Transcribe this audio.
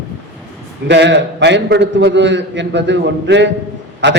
இந்த பயன்படுத்துவது என்பது ஒன்று, அதை.